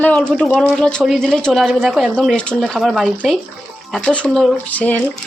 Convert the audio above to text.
অল্প একটু গরম মশলা ছড়িয়ে দিলেই চলে আসবে। দেখো একদম রেস্টুরেন্টের খাবার বাড়িতেই, এত সুন্দর সেল।